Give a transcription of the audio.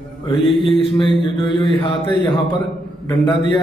ये इसमें ये जो ये हाथ है यहाँ पर डंडा दिया।